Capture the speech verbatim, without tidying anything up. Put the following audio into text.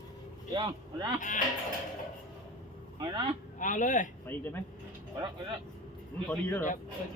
เดี๋ยวเอานะ เอานะ เอาเลย ไปอีกได้ไหม เอาละเอาละ อืมพอดีแล้วเหรอ เดี๋ยว